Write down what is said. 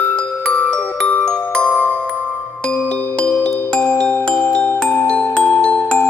(no speech)